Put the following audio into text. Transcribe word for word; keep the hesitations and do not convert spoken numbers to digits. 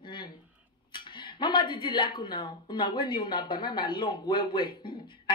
Mm. Mama Didi like una, una when una banana long well well.